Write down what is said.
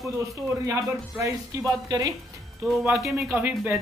दोस्तों। और यहाँ पर प्राइस की बात करें तो वाकई में काफ़ी।